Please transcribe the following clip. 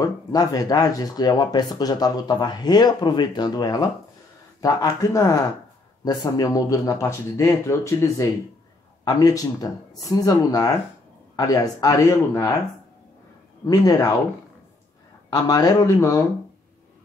Na verdade, é uma peça que eu já tava reaproveitando ela, tá? Aqui nessa minha moldura na parte de dentro, eu utilizei a minha tinta cinza lunar, aliás, areia lunar, mineral, amarelo limão.